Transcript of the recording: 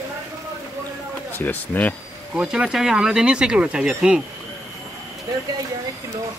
こっちですね。こちらचाबी हमरा देनी साइकिल वाला चाबी तू।